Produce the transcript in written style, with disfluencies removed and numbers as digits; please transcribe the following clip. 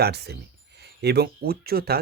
4 semi এবং উচ্চতা।